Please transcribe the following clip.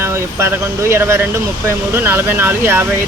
11, 22, 33, 44, 55.